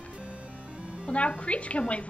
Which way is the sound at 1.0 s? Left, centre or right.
Left.